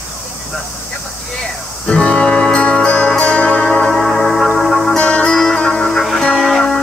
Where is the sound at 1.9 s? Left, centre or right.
Left.